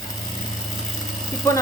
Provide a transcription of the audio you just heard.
இப்போ.